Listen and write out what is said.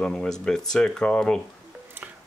Jedan USB-C kabel.